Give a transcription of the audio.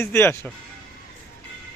নিচ দিয়ে আসো।